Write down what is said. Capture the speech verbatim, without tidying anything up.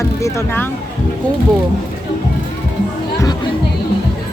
Dito ng kubo.